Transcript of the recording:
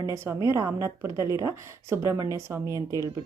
ಸ್ವಾಮಿ, ರಾಮನಾಥ್ಪುರದಲ್ಲಿರೋ ಸುಬ್ರಹ್ಮಣ್ಯ ಸ್ವಾಮಿ ಅಂತ ಹೇಳ್ಬಿಟ್ಟು.